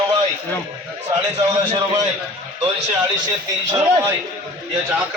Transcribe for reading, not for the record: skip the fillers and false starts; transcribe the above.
रुपये, 1450 रुपये, 200, 250, 300 रुपये याच्या.